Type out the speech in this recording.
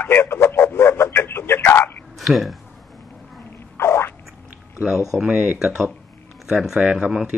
เนี่ยสำหรับผมเนี่ยมันเป็นสุญญากาศ เราคงไม่กระทบแฟนๆครับมั้งที่